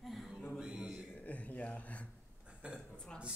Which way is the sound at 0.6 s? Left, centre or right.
Centre.